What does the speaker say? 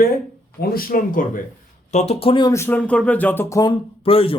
অনুশীলন করবে, ততক্ষণই অনুশীলন করবে যতক্ষণ প্রয়োজন।